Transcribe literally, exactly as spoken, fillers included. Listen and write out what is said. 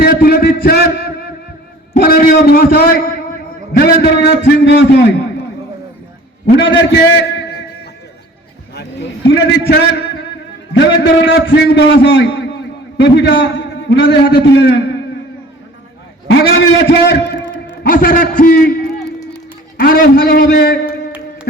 তুলে দিচ্ছেন মাননীয় মহাশয় দেবেন্দ্রনাথ সিং মহাশয়। ওনাদেরকে তুলে দিচ্ছেন দেবেন্দ্রনাথ সিং মহাশয়। ট্রফিটা ওনাদের হাতে তুলে দেন। আগামী বছর আশা রাখছি আরো ভালো হবে।